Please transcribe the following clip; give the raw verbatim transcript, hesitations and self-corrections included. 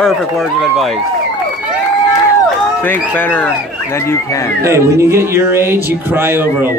Perfect words of advice. Think better than you can. Hey, when you get your age, you cry over a